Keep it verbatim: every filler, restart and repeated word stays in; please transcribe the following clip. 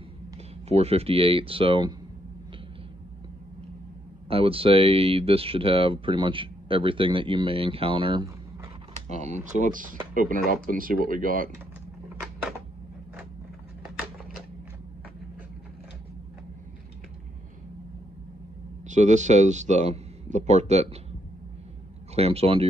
four fifty-eight, so I would say this should have pretty much everything that you may encounter. Um, so let's open it up and see what we got. So this has the, the part that clamps onto